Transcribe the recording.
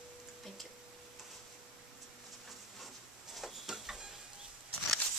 Thank you.